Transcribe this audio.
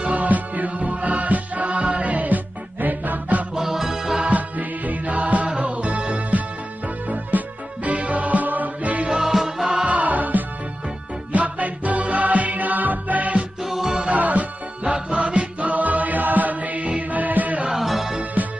Più lasciare e tanta forza ti darò. Beagle, Beagle va, di avventura in avventura, la tua vittoria arriverà.